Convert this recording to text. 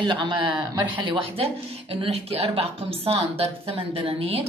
على مرحلة واحدة، إنه نحكي 4 قمصان ضرب 8 دنانير.